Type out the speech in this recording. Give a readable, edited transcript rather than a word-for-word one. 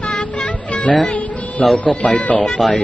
และเราก็ไปต่อไป